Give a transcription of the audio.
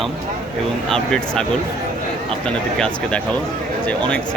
এবং আপডেট ছাগল আপনাদেরকে আজকে দেখাবো যে অনেক।